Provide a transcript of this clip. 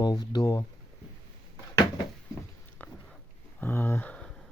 До.